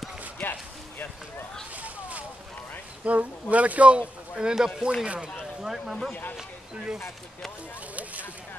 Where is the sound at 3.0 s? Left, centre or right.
Right.